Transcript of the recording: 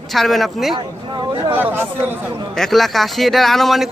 ছাড়বেন আপনি? 1,80,000। এটার আনুমানিক।